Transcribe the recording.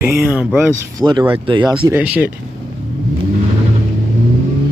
Damn, bro, it's flooded right there. Y'all see that shit?